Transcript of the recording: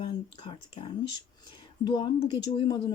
Güven kartı gelmiş. Duam bu gece uyumadan